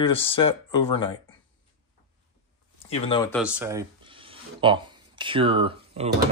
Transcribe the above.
Here to set overnight. Even though it does say, well, cure overnight.